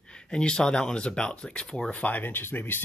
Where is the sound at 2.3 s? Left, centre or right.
Left.